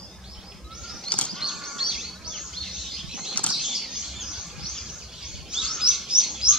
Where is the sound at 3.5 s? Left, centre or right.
Centre.